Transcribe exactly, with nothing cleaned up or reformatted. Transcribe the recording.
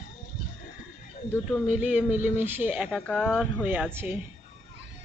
দুটো মিলিয়ে মিলেমিশে একাকার হয়ে আছে।